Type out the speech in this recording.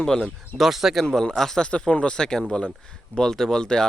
বলেন, 10 সেকেন্ড বলেন, আস্তে আস্তে 15 সেকেন্ড বলেন, বলতে বলতে।